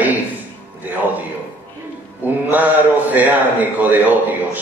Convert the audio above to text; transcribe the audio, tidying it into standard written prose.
De odio, un mar oceánico de odios.